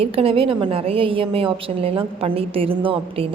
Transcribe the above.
ஏற்கனவே நம்ம நிறைய இஎம்ஐ ஆப்ஷன்லாம் பண்ணிட்டு இருந்தோம் அப்படின்னா.